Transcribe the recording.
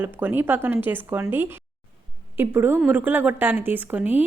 కలుపుకొని పక్కనుంచేసుకోండి. ఇప్పుడు మురుకుల గొట్టాన్ని తీసుకొని.